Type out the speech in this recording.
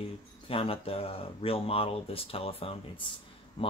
Found out the real model of this telephone. It's model.